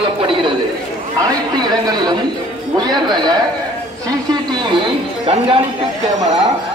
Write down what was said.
அனைத்து இடங்களிலும் உயர் ரக சிசிடிவி கண்காணிப்பு கேமரா.